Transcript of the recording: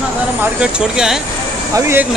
सारा मार्केट छोड़ के आए। अभी एक।